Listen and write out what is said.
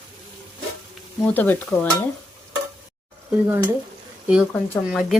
మూత పెట్టుకోవాలి. ఇదిగోండి, ఇక కొంచెం మగ్గిన.